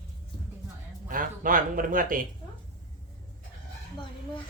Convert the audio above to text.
เด็กหน่อยนะหัว อ้าวน้อยมึงบ่ได้เมื่อติ บ่ได้เมื่อ